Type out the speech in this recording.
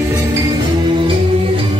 (no speech)